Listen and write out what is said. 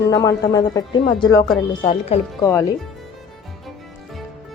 చిన్న మంట మీద పెట్టి మధ్యలో ఒక 2 సార్లు కలుపుకోవాలి.